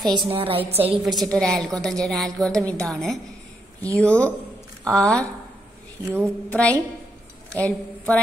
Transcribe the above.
ഫേസിനെ right സൈഡിൽ പിടിച്ചിട്ട് ഒരു ആൽഗോരിതം ചെയ്യുന്ന ആൽഗോരിതം ഇതാണ്: U R U prime L prime.